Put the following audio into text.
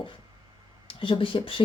Żeby się